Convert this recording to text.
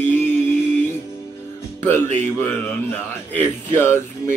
Believe it or not, it's just me.